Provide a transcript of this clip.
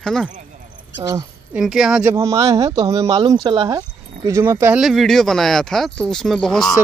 है ना। इनके यहाँ जब हम आए हैं तो हमें मालूम चला है कि जो मैं पहले वीडियो बनाया था तो उसमें बहुत से।